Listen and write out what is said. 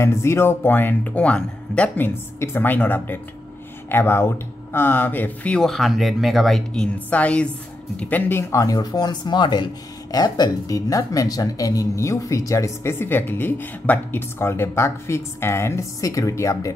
0.1. That means it's a minor update, about a few hundred megabyte in size depending on your phone's model. Apple did not mention any new feature specifically, but it's called a bug fix and security update.